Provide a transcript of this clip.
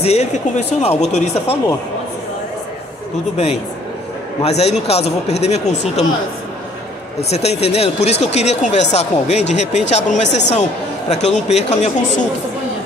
Ele que é convencional, o motorista falou. Tudo bem. Mas aí, no caso, eu vou perder minha consulta. Você está entendendo? Por isso que eu queria conversar com alguém, de repente abre uma exceção, para que eu não perca a minha consulta.